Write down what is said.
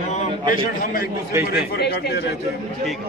Patient हम एक दूसरे को रेफर करते रहते हैं। ठीक है।